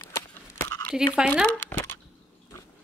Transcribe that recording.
Did you find them?